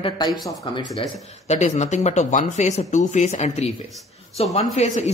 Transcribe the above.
Types of commits, guys, that is nothing but a one phase, two phase and three phase. So one phase is